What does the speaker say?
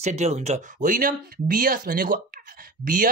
Settle हुन्छ, होइन? BS भनेको।